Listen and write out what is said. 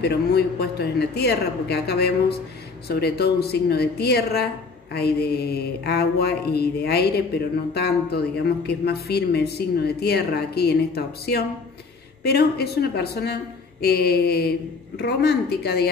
Pero muy puestos en la tierra, porque acá vemos sobre todo un signo de tierra, hay de agua y de aire, pero no tanto, digamos que es más firme el signo de tierra aquí en esta opción. Pero es una persona romántica, digamos.